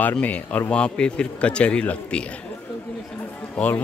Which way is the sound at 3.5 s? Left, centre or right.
Left.